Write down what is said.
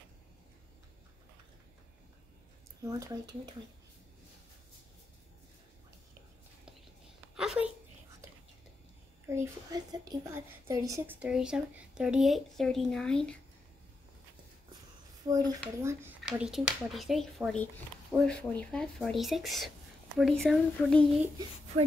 21, 22, 20. Halfway. 31, 32, 34, 35, 36, 37, 38, 39, 40, 41, 42, 43, 44, 45, 46, 47, 48, 49.